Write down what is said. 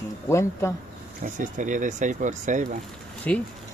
50. Casi estaría de 6 por 6, va. Sí.